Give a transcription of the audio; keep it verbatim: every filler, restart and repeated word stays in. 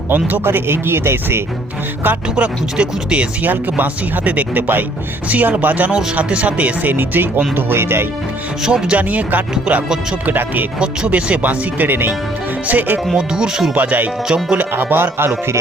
অন্ধকারে এগিয়ে যায় সে। কাঠঠোকরা খুঁজতে খুঁজতে শিয়ালকে বাঁশি হাতে দেখতে পায়। শিয়াল বাজানোর সাথে সাথে সে নিজেই অন্ধ হয়ে যায়। সব জানিয়ে কাঠঠোকরা কচ্ছপকে ডাকে। কচ্ছপ এসে বাঁশি কেড়ে নেয়। সে এক মধুর সুর বাজায়। জঙ্গলে আবার আলো ফিরে।